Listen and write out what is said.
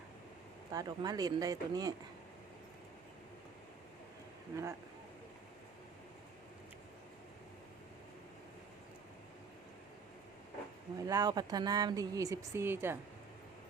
ตัดออกมาเล่นได้ตัวนี้ นั่นละ หวยลาวพัฒนาวันที่ 24 จ้ะ